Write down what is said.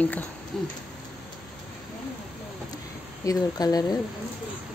இது ஒரு கலரு.